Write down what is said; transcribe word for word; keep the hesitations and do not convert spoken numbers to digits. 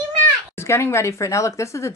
She's getting ready for it. Now look, this is a